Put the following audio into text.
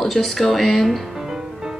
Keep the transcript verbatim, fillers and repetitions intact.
I'll just go in.